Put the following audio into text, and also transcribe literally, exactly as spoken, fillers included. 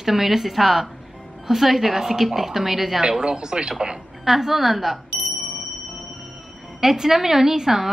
人もいるしさ、細い人が好きって人もいるじゃん。え、俺は細い人かな。あ、そうなんだ。え、ちなみにお兄さん。